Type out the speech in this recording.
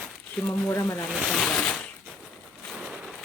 Shimamura, marami siyang branch.